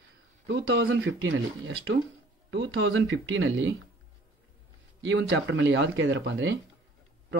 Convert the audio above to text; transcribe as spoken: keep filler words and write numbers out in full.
Two thousand ಫಿಫ್ಟೀನಲ್ಲಿ ಎಷ್ಟು two thousand ಫಿಫ್ಟೀನಲ್ಲಿ ಈ ಒಂದು ಚಾಪ್ಟರ್ ಮೇಲೆ ಯಾವ್ದು ಕೇಳಿದಾರಪ್ಪ ಅಂದರೆ.